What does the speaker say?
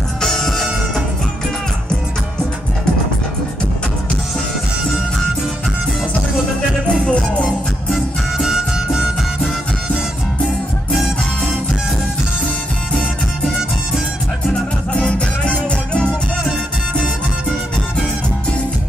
Los amigos de Telemundo. Ahí para la raza Monterrey, Nuevo León, compadre.